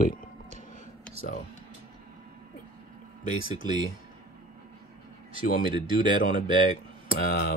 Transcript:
So basically, she want me to do that on the back.